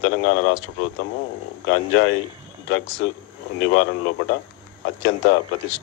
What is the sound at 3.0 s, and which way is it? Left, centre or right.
A man's voice, left.